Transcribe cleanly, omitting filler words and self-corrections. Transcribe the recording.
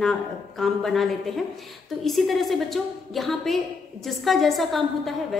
काम बना लेते हैं। तो इसी तरह से बच्चों यहाँ पे जिसका जैसा काम होता है।